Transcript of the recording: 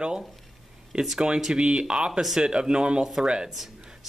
It's going to be opposite of normal threads.